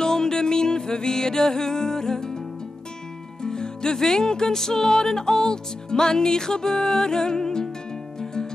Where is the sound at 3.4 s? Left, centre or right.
Left.